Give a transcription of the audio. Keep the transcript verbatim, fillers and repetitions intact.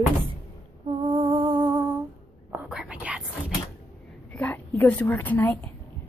Oh, oh crap, my dad's sleeping. I forgot he goes to work tonight.